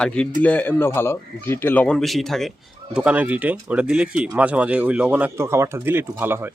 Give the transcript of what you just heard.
আর grit দিলে এমনি ভালো, গ্রিটে লবণ বেশি থাকে দোকানের গ্রিটে, ওটা দিলে কি মাঝে মাঝে ওই লবণাক্ত খাবারটা দিলে একটু ভালো হয়।